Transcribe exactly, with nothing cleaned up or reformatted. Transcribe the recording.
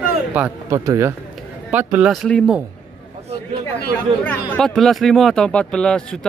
Empat podo ya. empat belas lima. empat belas lima atau empat belas juta.